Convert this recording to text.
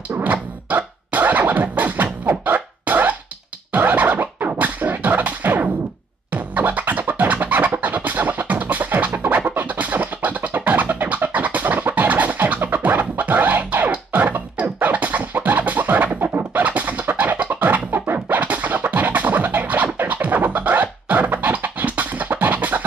(no speech)